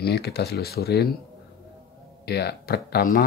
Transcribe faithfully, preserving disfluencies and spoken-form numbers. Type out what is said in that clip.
Ini kita selusurin. Ya, pertama.